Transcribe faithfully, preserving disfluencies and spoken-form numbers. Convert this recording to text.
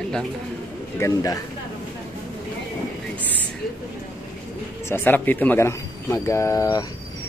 Yan lang. Ganda. Nice. So, sarap dito mag ano, mag uh,